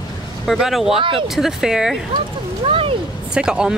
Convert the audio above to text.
We're about to walk up to the fair. It's like an almond.